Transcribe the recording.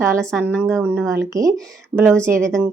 చాలా సన్నంగా ఉన్న వాళ్ళకి బ్లౌజ్ ఏ విధంగా.